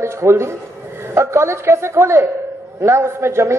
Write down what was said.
खोल दी। और कॉलेज कैसे खोले? ना उसमें जमीन।